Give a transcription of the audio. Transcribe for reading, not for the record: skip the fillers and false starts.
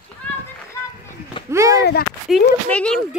Bu arada ünlü benim.